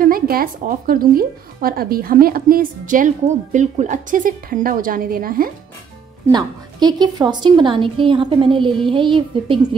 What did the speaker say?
मैं gas off कर दूंगी और अभी हमें अपने इस जेल को बिल्कुल अच्छे से ठंडा हो जाने देना है। Now cake की फ्रॉस्टिंग बनाने के लिए यहाँ पे मैंने ले ली है ये व्हिपिंग।